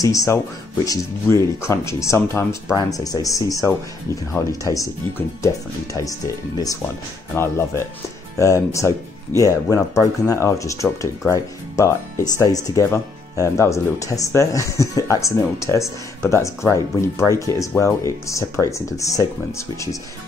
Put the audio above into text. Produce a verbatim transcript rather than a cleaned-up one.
Sea salt, which is really crunchy. Sometimes brands, they say sea salt and you can hardly taste it. You can definitely taste it in this one, and I love it. Um, so yeah, when I've broken that, I've just dropped it, great, but it stays together. Um, that was a little test there, accidental test, but that's great. When you break it as well, it separates into the segments, which is